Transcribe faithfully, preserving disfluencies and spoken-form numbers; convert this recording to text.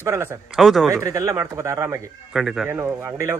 ಬರಲ್ಲ ಸರ್. ಹೌದು ಹೌದು. ರೈತರು ಇದೆಲ್ಲ ಮಾಡ್ಕೋಬಹುದು ಆರಾಮಾಗಿ. ಖಂಡಿತ. ಏನು ಅಂಗಡಿಲಿ.